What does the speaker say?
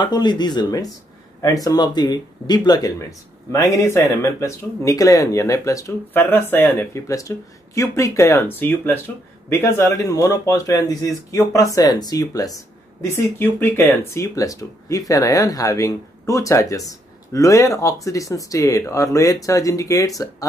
Not only these elements and some of the D block elements. Manganese ion Mn plus 2, nickel ion Ni plus 2, ferrous ion Fe plus 2, cupric ion Cu plus 2, because already in monopositive ion this is cuprous ion Cu plus, this is cupric ion Cu plus 2. If an ion having two charges, lower oxidation state or lower charge indicates